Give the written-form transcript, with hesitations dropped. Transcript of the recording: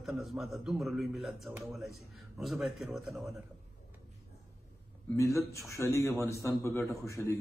زما دا دومره لوی ملت ځورولای شي، نو زه باید تېروتنه ونه کړم. ملت چې خوشحالېږي، افغانستان په ګټه خوشحالېږي.